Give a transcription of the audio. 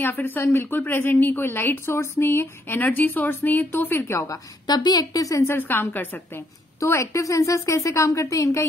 या फिर सन बिल्कुल प्रेजेंट नहीं, कोई लाइट सोर्स नहीं है, एनर्जी सोर्स नहीं है, तो फिर क्या होगा? तब भी एक्टिव सेंसर्स काम कर सकते हैं। तो एक्टिव सेंसर्स कैसे काम करते हैं, इनका